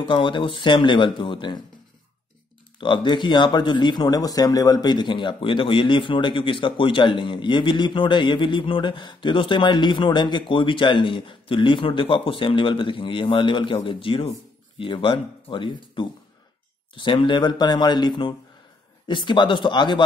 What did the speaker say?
कहाँ होते हैं, वो सेम लेवल पे होते हैं। तो अब देखिए यहाँ पर जो लीफ नोड है वो सेम लेवल पे ही दिखेंगे आपको। ये देखो ये लीफ नोड है क्योंकि इसका कोई चाइल्ड नहीं है, ये भी लीफ नोड है, ये भी लीफ नोड है। तो ये दोस्तों हमारे लीफ नोड है, इनके कोई भी चाइल्ड नहीं है। तो लीफ नोड देखो आपको सेम लेवल पे दिखेंगे। ये हमारा लेवल क्या हो गया, 0, ये 1 और ये 2, तो सेम लेवल पर है हमारे लीफ नोड। इसके बाद दोस्तों आगे बात।